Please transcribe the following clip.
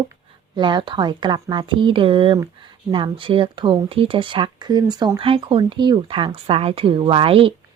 แล้วถอยกลับมาที่เดิม นำเชือกธงที่จะชักขึ้นส่งให้คนที่อยู่ทางซ้ายถือไว้